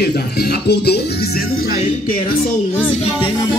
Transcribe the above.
Acordou dizendo pra ele que era só o lance que tem na mão.